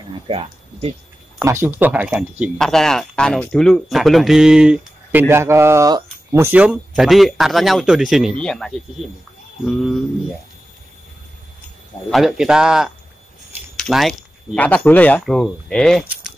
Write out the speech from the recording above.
Naga. Itu masih utuh harga di sini. Artanya anu dulu sebelum dipindah ke museum, jadi artanya utuh di sini. Iya, masih di sini. Iya. Ayo kita naik ke atas boleh ya? Boleh.